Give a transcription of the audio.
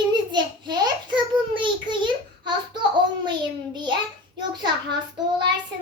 Elinizi hep sabunla yıkayın, hasta olmayın diye. Yoksa hasta olarsanız.